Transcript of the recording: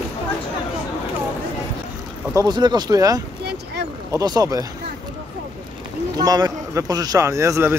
Autobus ile kosztuje? 5 euro. Od osoby. Tak, od osoby. Tu mamy wypożyczalnię z lewej.